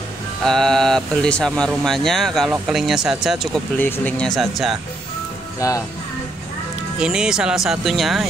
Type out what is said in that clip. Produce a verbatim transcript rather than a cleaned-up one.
uh, beli sama rumahnya. Kalau kelingnya saja cukup beli kelingnya saja. Nah, ini salah satunya.